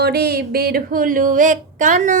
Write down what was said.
করে বের হলো এক কানা।